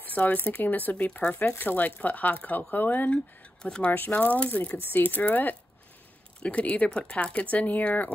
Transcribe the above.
So I was thinking this would be perfect to like put hot cocoa in with marshmallows and you could see through it. You could either put packets in here.